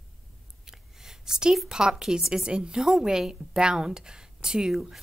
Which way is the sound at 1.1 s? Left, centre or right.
Centre.